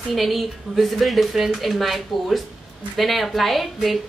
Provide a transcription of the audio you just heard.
Seen any visible difference in my pores. When I apply it,